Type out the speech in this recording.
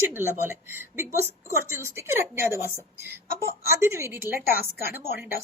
എന്നുള്ള പോലെ big boss കുറച്ച് ദിവസത്തേക്ക് ഒരു അജ്ഞാതവാസം. അപ്പോൾ അതിന് വേണ്ടിയിട്ടുള്ള ടാസ്ക് ആണ് മോർണിംഗ്.